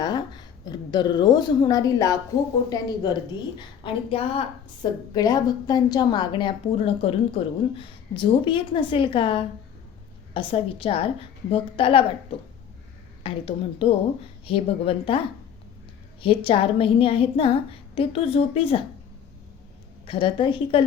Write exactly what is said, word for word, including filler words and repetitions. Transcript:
दररोज होणारी लाखो कोट्यांनी गर्दी आणि त्या सगळ्या भक्तांच्या मागण्या पूर्ण करून करून झोप येत नसेल का, असा विचार भक्ताला वाटतो. आणि तो म्हणतो, हे भगवंता, हे चार महिने आहेत ना, ते तू झोपी जा. खरं तर ही कल्पना.